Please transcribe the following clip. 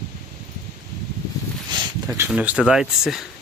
Так що не встидайтеся.